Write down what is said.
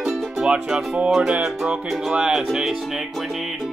Watch out for that broken glass. Hey, snake, we need